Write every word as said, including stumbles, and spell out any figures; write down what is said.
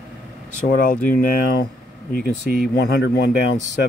So what I'll do now, you can see one hundred one down, seven.